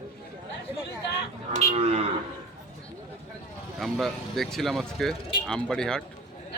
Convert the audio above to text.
আমরা দেখছিলাম আজকে আমবাড়ি হাট।